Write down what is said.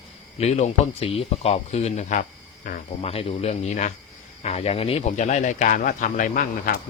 หรือลงพ่นสีประกอบคืนนะครับ ผมมาให้ดูเรื่องนี้นะ อย่างอันนี้ผมจะไล่รายการว่าทำอะไรมั่งนะครับ